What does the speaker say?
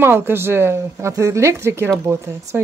Малка же от электрики работает. Смотри.